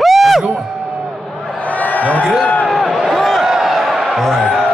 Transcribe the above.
How's it going? Y'all good? All right.